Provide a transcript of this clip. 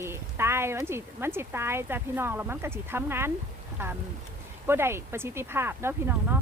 ตายมันสิตายจ้ะพี่น้องแล้วมันก็สิทำงาน บ่ได้ประสิทธิภาพเนาะพี่น้องเนาะ